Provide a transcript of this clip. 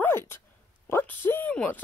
Right, let's see what's